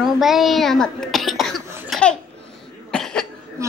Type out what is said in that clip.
Ruben, I'm a.